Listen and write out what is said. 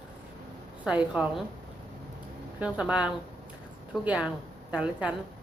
ใส่ของ เครื่องสำอาง ทุกอย่างแต่ละชั้น